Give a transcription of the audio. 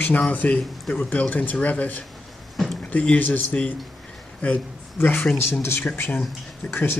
Functionality that were built into Revit that uses the reference and description that Chris.